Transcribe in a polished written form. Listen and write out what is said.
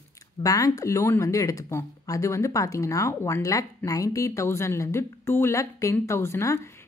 Bank loan வந்து எடுத்துப்போம். அது வந்து பார்த்தீங்கன்னா 1,90,000லேருந்து 2,10,000.